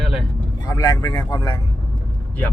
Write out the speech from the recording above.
อะเลย ความแรงเป็นไงความแรง